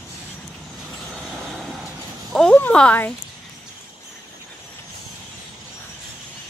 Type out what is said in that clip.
Oh my.